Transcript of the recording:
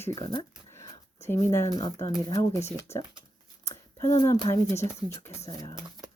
계시거나 재미난 어떤 일을 하고 계시겠죠? 편안한 밤이 되셨으면 좋겠어요.